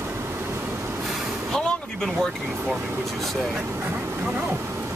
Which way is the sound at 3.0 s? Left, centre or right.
Centre.